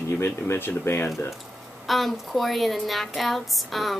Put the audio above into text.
You mentioned a band. Corey and the Knockouts.